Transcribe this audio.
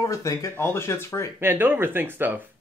Overthink it. All the shit's free. Man, don't overthink stuff.